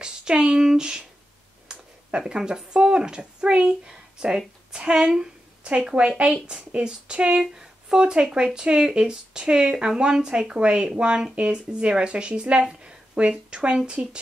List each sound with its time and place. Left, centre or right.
0.0 s speech: centre